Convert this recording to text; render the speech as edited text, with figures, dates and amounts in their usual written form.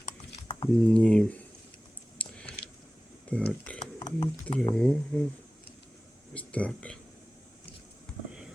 Ні. Так, і тривога. Ось так.